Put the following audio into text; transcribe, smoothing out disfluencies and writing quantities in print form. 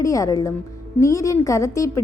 அருளும். நீர் என் கரத்தை.